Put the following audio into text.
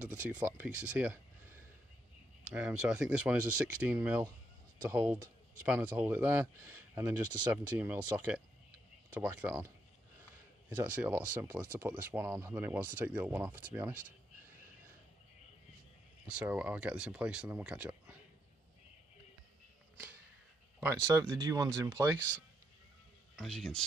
The two flat pieces here. So I think this one is a 16mm to hold, spanner to hold it there, and then just a 17mm socket to whack that on. It's actually a lot simpler to put this one on than it was to take the old one off, to be honest. So I'll get this in place and then we'll catch up. Right, so the new one's in place. As you can